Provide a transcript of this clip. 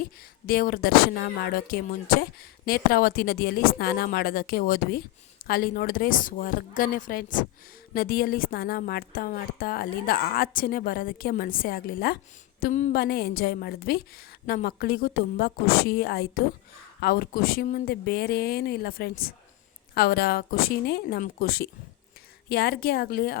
ದೇವ್ರ ದರ್ಶನ ಮಾಡೋಕ್ಕೆ ಮುಂಚೆ ನೇತ್ರಾವತಿ ನದಿಯಲ್ಲಿ ಸ್ನಾನ ಮಾಡೋದಕ್ಕೆ ಹೋದ್ವಿ. ಅಲ್ಲಿ ನೋಡಿದ್ರೆ ಸ್ವರ್ಗನೇ ಫ್ರೆಂಡ್ಸ್. ನದಿಯಲ್ಲಿ ಸ್ನಾನ ಮಾಡ್ತಾ ಮಾಡ್ತಾ ಅಲ್ಲಿಂದ ಆಚೆನೇ ಬರೋದಕ್ಕೆ ಮನಸ್ಸೇ ಆಗಲಿಲ್ಲ. ತುಂಬಾ ಎಂಜಾಯ್ ಮಾಡಿದ್ವಿ. ನಮ್ಮ ಮಕ್ಕಳಿಗೂ ತುಂಬ ಖುಷಿ ಆಯಿತು. ಅವ್ರ ಖುಷಿ ಮುಂದೆ ಬೇರೆ ಏನೂ ಇಲ್ಲ ಫ್ರೆಂಡ್ಸ್. ಅವರ ಖುಷಿನೇ ನಮ್ಮ ಖುಷಿ. ಯಾರಿಗೇ ಆಗಲಿ.